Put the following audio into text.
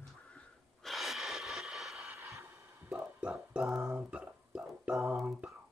Ba, ba, ba, ba, ba, ba, ba.